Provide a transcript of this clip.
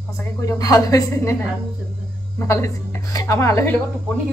সঁচাকৈ কৈ দিয়ক, ভাল হৈছে নে নাই? ভাল হৈছে। আমাৰ আলহীৰ লগত টোপনি।